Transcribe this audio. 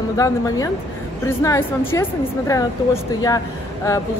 На данный момент, признаюсь вам честно, несмотря на то, что я